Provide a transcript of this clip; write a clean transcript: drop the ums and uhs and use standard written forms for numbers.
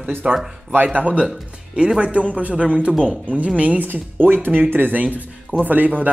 Play Store vai estar rodando. Ele vai ter um processador muito bom, um Dimensity 8300, como eu falei, vai rodar